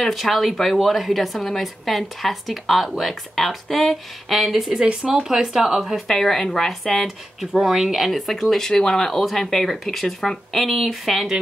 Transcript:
Of Charlie Bowater, who does some of the most fantastic artworks out there, and this is a small poster of her Feyre and Rhysand drawing, and it's like literally one of my all-time favorite pictures from any fandom.